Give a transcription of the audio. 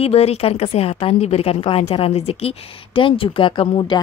Diberikan kesehatan, diberikan kelancaran rezeki, dan juga kemudahan.